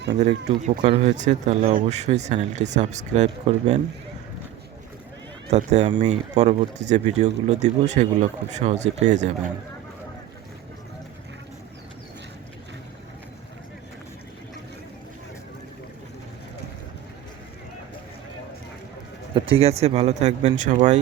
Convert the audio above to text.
আপনাদের একটু উপকার হয়েছে তাহলে অবশ্যই চ্যানেলটি সাবস্ক্রাইব করবেন, তাতে আমি পরবর্তী যে ভিডিওগুলো দিব সেগুলো খুব সহজে পেয়ে যাবেন। তো ঠিক আছে, ভালো থাকবেন সবাই।